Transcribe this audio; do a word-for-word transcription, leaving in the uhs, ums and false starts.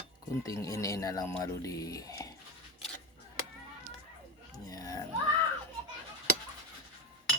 Kunting inin na lang mga lodi. Yan.